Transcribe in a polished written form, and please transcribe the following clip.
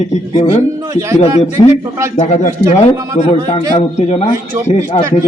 Kick করবেন Prithviraj FC. দেখা যাক কি হয়, প্রবল টান টান উত্তেজনা শেষ।